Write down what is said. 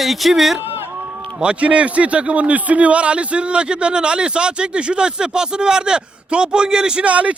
2-1. Makine FC takımının üstünlüğü var. Ali sıyırdı rakiplerinden. Ali sağ çekti. Şut açısı pasını verdi. Topun gelişini Ali.